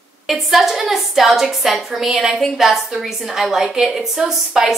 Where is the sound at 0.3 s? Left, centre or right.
Centre.